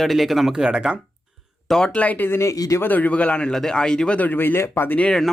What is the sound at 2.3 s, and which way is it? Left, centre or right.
Speech, left.